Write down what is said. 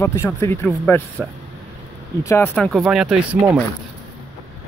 2000 litrów w beczce. I czas tankowania to jest moment.